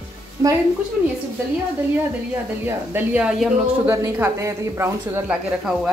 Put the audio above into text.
हमारे घर में कुछ भी नहीं है, सिर्फ दलिया दलिया दलिया दलिया दलिया। ये हम लोग शुगर नहीं खाते हैं तो ये ब्राउन शुगर ला के रखा हुआ।